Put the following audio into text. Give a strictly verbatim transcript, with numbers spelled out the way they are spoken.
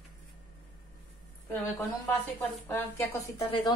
Pero que con un vaso y cualquier cosita redonda.